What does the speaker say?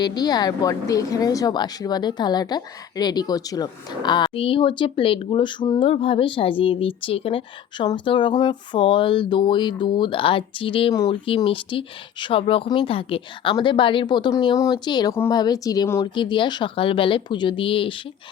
Ready. আর বড়দি এখানে সব আশীর্বাদের থালাটা রেডি করছিল। আর এই হচ্ছে প্লেটগুলো সুন্দরভাবে সাজিয়ে দিচ্ছে। এখানে সমস্ত রকমের ফল, দই, দুধ আর চিড়ে, মুরকি, মিষ্টি সব রকমই থাকে। আমাদের বাড়ির প্রথম নিয়ম হচ্ছে এরকমভাবে চিড়ে মুরকি দেওয়া সকালবেলায় পুজো দিয়ে এসে।